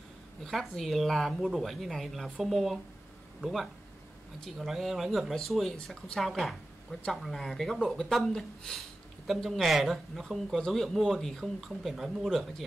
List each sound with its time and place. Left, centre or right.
0.4 s speech: centre